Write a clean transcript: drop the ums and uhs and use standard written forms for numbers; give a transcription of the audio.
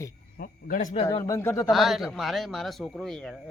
ગણેશપુરા જવાનું બંધ કરતો તમારી હા, એટલે મારા છોકરો.